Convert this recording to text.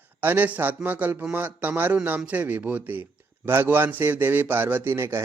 અને સાતમા કલ્પમાં તમારું નામ છે વિભૂતિ. ભગવાન શિવ દેવી પાર્વતીને કહે.